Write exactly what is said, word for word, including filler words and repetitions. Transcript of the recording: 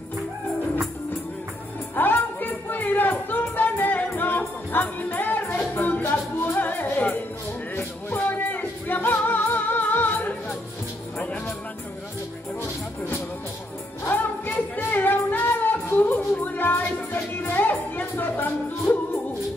Aunque fueras un veneno, a mí me resulta bueno por este amor. Allá en el rancho grande, primero lo canto y después lo tomo. Aunque sea una locura, y seguiré siendo tan dura.